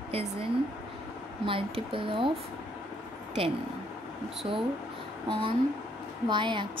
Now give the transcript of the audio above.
is in multiple of 10. So on y-axis.